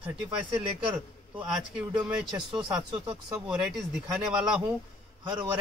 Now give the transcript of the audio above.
35 से लेकर तो आज की वीडियो में 600-700 तक सब वैरायटीज दिखाने वाला हूँ। हर।